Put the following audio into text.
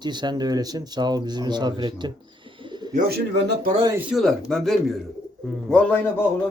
Sen de öylesin. Sağ ol, bizi misafir ettin. Ya şimdi benden para istiyorlar. Ben vermiyorum. Vallahi yine bak ulan.